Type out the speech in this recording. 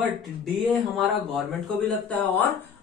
but DA हमारा government को भी लगता है और